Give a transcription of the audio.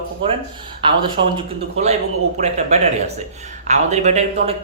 লক্ষ্য করেন, আমাদের সংযোগ কিন্তু খোলা এবং উপরে একটা ব্যাটারি আছে। আমাদের ব্যাটারি কিন্তু অনেক।